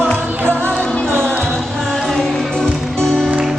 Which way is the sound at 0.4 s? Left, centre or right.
Right.